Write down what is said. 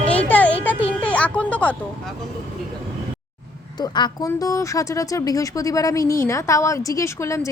এইটা তিনটে আকন্দ কত? তো আকন্দ সচরাচর বৃহস্পতিবার আমি নিই না, তাও জিজ্ঞেস করলাম।